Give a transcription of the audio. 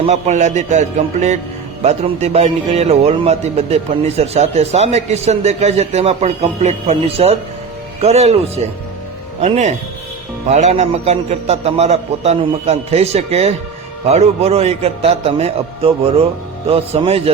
એમાં પણ લાદી ટાઇલ્સ કમ્પ્લીટ. બાથરૂમથી બહાર નીકળીએ એટલે હોલમાંથી બધે ફર્નિચર સાથે સામે કિચન દેખાય છે, તેમાં પણ કમ્પ્લીટ ફર્નિચર કરેલું છે. અને ભાડાના મકાન કરતાં તમારા પોતાનું મકાન થઈ શકે. ભાડું ભરો એ કરતાં તમે હપ્તો ભરો તો સમય.